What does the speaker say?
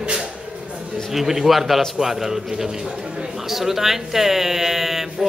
Riguarda la squadra, logicamente. Assolutamente.